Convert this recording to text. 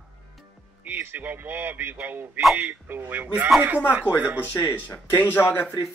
Isso, igual o Mob, igual o Vitor, eu. Me explica uma coisa, Bochecha. Quem joga Free